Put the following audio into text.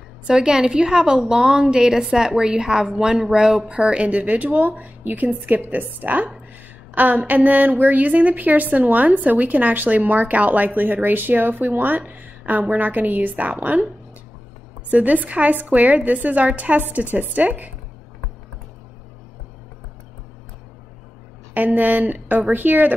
So again, if you have a long data set where you have one row per individual, you can skip this step. And then we're using the Pearson one, so we can actually mark out likelihood ratio if we want. We're not going to use that one. So this chi-squared, this is our test statistic. And then over here, the